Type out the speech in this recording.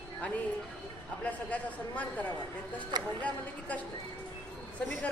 आणि आपल्या सगळ्याचा सन्मान करावा. जे कष्ट, महिला म्हणजे की कष्ट समीकरण.